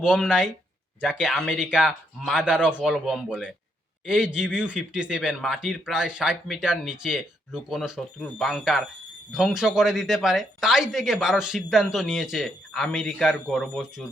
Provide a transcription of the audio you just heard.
Bomb নাই যাকে America mother of all bomb বলে। এই GBU-57 মাটির প্রায় 60 মিটার নিচে লুকোনো শত্রুর বাংকার ধ্বংস করে দিতে পারে। তাই থেকে ভারত সিদ্ধান্ত নিয়েছে আমেরিকার গর্বচুর।